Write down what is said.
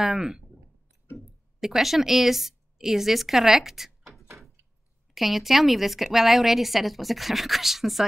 The question is, is this correct? Can you tell me if this, well, I already said it was a clever question, so